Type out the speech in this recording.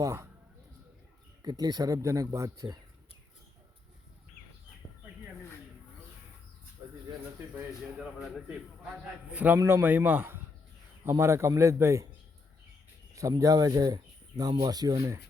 વાહ, કેટલી શરમજનક વાત છે. શ્રમનો મહિમા અમારા કમલેશભાઈ સમજાવે છે ગામવાસીઓને.